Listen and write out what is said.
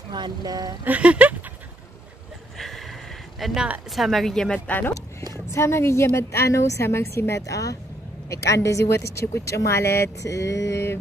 አለ እና summer እየመጣ ነው። Summer እየመጣ ነው። Summer ሲመጣ በቃ እንደዚህ ወጥቼ ቁጭ ማለት።